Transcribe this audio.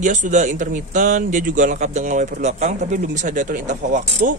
Dia sudah intermittent, dia juga lengkap dengan wiper belakang, tapi belum bisa diatur interval waktu.